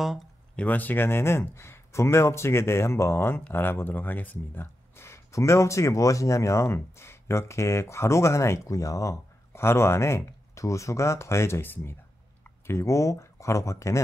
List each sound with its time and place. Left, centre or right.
0.6 s speech: left
3.5 s speech: left
4.9 s speech: left
11.6 s speech: left
12.6 s speech: left